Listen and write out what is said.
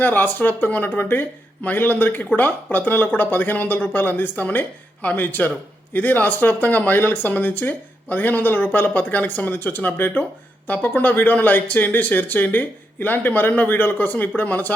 రాష్ట్ర వ్యాప్తంగా ఉన్నటువంటి మహిళలందరికీ కూడా ప్రతి నెల కూడా 1500 రూపాయలు అందిస్తామని హామీ ఇచ్చారు. ఇది రాష్ట్ర వ్యాప్తంగా మహిళలకు సంబంధించి 1500 రూపాయల పథకానికి సంబంధించి వచ్చిన అప్డేటు. తప్పకుండా వీడియోను లైక్ చేయండి, షేర్ చేయండి. ఇలాంటి మరెన్నో వీడియోల కోసం ఇప్పుడే మన